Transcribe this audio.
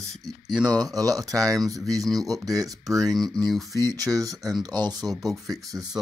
You know, a lot of times these new updates bring new features and also bug fixes.